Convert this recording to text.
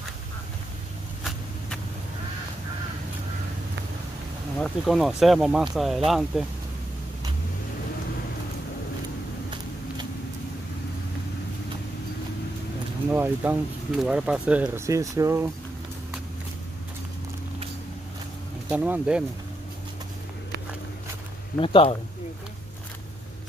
A ver si conocemos más adelante. Ahí está un lugar para hacer ejercicio. Ahí están los andenes. ¿No está?